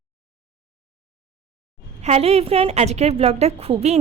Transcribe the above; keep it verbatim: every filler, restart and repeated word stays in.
Hello everyone, আজকের ব্লগটা খুবই।